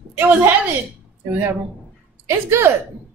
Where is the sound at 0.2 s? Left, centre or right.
Right.